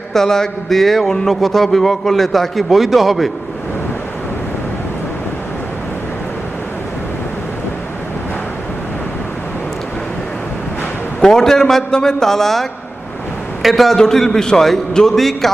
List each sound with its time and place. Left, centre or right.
0.1 s a man's voice: centre
11.2 s a man's voice: centre